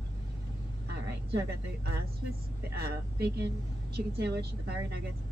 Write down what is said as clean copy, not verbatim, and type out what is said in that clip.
All right, so I've got the Swiss bacon chicken sandwich, the fiery nuggets,